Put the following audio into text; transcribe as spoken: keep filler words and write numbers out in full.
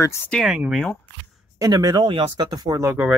Steering wheel. In the middle, you also got the Ford logo right.